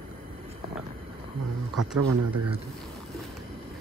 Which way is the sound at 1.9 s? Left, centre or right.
Right.